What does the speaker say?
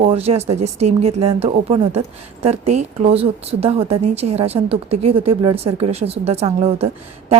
पोर जे असतात, जे स्टीम घेतल्यानंतर ओपन होतात, तर ते क्लोज होतसुद्धा होतात आणि चेहरा छान तुकतुकीत होते, ब्लड सर्क्युलेशनसुद्धा चांगलं होतं.